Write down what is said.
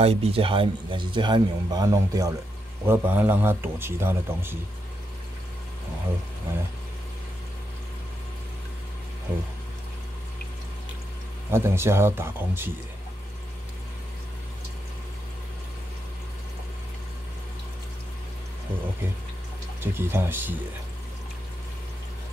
一比这海绵，但是这海绵我们把它弄掉了，我要把它让它躲其他的东西。好，来，好，啊，等一下还要打空气耶。好，OK，这其他的死的。